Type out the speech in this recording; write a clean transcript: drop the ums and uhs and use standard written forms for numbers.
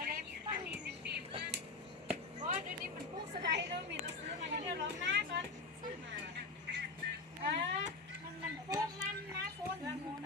โอ้ยเดี๋ยวนี้มันปลูกสะไดแล้วมีต้องซื้อมาอย่างเดียวลองหน้าก่อน ซื้อมา เออมันปลูกนั่นนะฝน